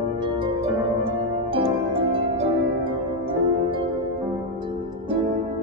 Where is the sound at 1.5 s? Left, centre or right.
Centre.